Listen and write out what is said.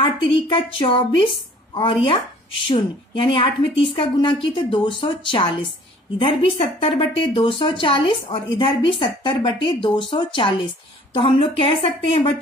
8 तिरी का 24 और या 0, यानी 8 में 30 का गुना की तो 240। इधर भी 70 बटे 240 और इधर भी 70 बटे 240। तो हम लोग कह सकते हैं बच्चों।